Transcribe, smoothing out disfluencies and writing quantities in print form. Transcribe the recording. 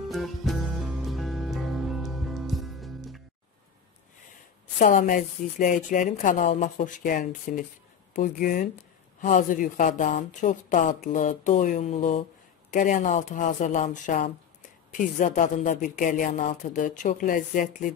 Salam əziz izləyicilərim, kanalıma xoş gəlmisiniz. Bugün hazır yuxadan çox dadlı, doyumlu qəlyanaltı hazırlamışam. Pizza dadında bir qəlyanaltıdır, çox ləzzətlidir.